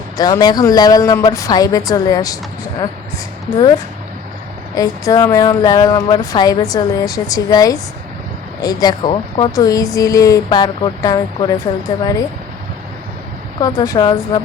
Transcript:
তো আমি এখন লেভেল নাম্বার 5-এ চলে ধুর, এই তো আমি এখন লেভেল নাম্বার 5-এ চলে এসেছি গাইজ। এই দেখো কত ইজিলি এই পারকোরটা আমি করে ফেলতে পারি, কত সহজ না।